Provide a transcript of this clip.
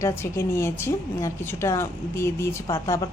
ছেঁকে নিয়েছি আর কিছুটা দিয়ে দিয়েছি পাতা আবার।